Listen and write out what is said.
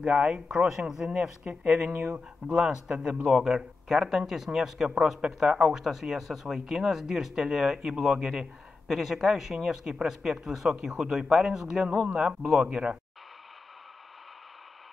Guy crossing the Nevsky Avenue glanced at the blogger. Kertantis Nevskio prospektą aukštas liesas vaikinas dirstelėjo į blogerį. Пересекающий Невский проспект высокий худой парень взглянул на блогера.